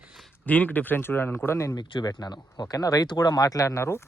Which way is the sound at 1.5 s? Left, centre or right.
Left.